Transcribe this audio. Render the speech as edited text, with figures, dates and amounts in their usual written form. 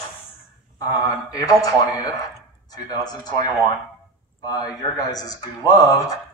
On April 20th, 2021, by your guys' beloved